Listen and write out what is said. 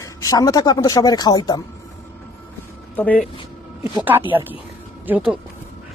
সামনে থাকলে আপনাদের সবাই খাওয়াইতাম, তবে একটু কাটি আর কি, যেহেতু।